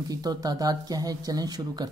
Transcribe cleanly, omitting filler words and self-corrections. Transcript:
की तो तादाद क्या है, चलें शुरू करते।